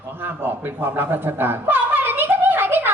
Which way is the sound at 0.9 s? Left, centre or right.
Right.